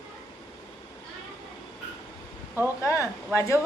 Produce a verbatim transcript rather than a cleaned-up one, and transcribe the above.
हो का? वाजव.